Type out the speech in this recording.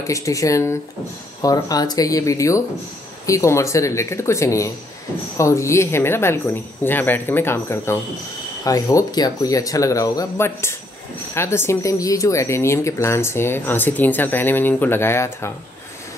Station. और आज का ये video e commerce से रिलेटेड कुछ नहीं है। और ये है मेरा बालकनी जहाँ बैठ के मैं काम करता हूँ। I hope कि आपको ये अच्छा लग रहा होगा, but at the same time ये जो एडेनियम के प्लांट्स हैं, आज से 3 साल पहले मैंने इनको लगाया था।